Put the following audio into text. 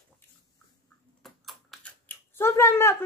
So friend, मैं।